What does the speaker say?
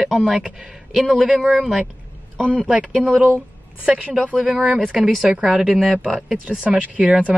On like in the living room, like on like in the little sectioned off living room. It's going to be so crowded in there, but it's just so much cuter and so